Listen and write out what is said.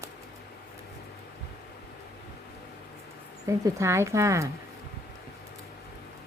เส้นสุดท้ายค่ะ